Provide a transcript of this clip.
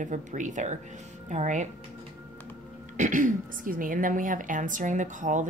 of a breather. All right. Excuse me. And then we have answering the call.